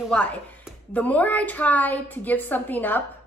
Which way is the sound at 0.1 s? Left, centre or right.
Centre.